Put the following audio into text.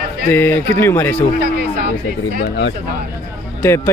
ते कितनी उम्र है सू? ये तकरीबन 8 महीने। ते।